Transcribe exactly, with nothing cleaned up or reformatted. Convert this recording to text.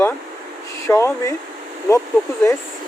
Xiaomi Note dokuz S.